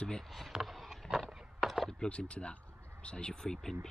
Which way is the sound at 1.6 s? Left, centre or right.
Centre.